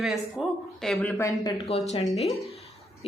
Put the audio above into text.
వేసుకో టేబుల్ పైన పెట్టుకోవచ్చండి.